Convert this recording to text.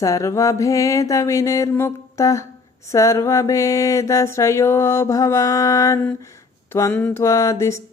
సర్వభేద వినిర్ముక్తః సర్వభేదశ్రయో భవాన్. త్వం.